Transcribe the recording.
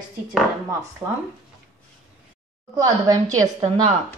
Растительное масло. Выкладываем тесто на